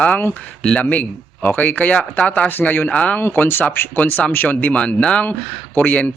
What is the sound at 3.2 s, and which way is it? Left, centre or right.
Speech, left.